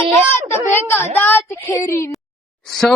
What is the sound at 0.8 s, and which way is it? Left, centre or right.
Speech, left.